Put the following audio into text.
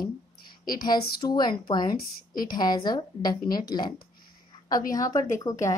It has two end points, it has a definite length. अब यहाँ पर देखो क्या।